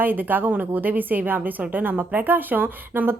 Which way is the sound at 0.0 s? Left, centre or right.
Right.